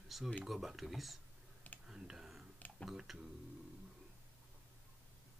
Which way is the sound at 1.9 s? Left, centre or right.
Centre.